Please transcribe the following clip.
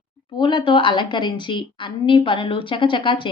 పూలతో అలంకరించి అన్ని పనులు చకచకా.